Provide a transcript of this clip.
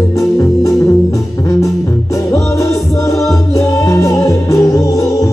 Pero de eso no tiene.